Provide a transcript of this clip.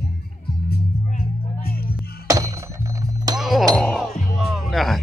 Oh,